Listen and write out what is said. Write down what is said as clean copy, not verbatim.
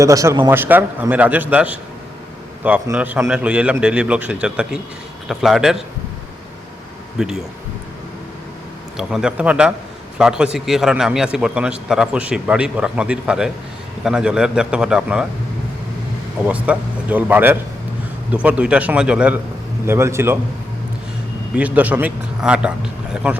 দর্শক নমস্কার, আমি রাজেশ দাস। তো আপনার সামনে লই এলাম ডেইলি ব্লগ শিলচর থাকি একটা ফ্ল্যাটের ভিডিও। তো আপনারা দেখতে পাড্ডা ফ্ল্যাট হয়েছে কী কারণে। আমি আছি বর্তমানে তারাপুর শিববাড়ি বরাক নদীর পারে। এখানে জলের দেখতে পাড্ডা আপনারা অবস্থা, জল বাড়ের। দুপুর 2টার সময় জলের লেভেল ছিল 20.88, এখন।